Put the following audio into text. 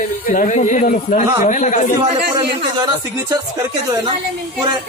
बस्ती वाले पूरे मिलके जो है ना सिग्नेचर्स करके जो है ना पूरे।